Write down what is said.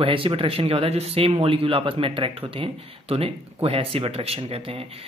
Cohesive attraction क्या होता है? जो सेम मॉलिक्यूल आपस में अट्रैक्ट होते हैं तो उन्हें कोहेसिव अट्रैक्शन कहते हैं।